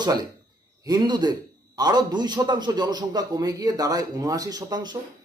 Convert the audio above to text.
সালে হিন্দুদের আরও 2% জনসংখ্যা কমে গিয়ে দাঁড়ায় 79%।